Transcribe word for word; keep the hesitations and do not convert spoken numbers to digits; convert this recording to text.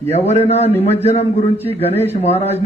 ఎవరైనా నిమజ్జనం గురించి గణేష్ మహారాజ్.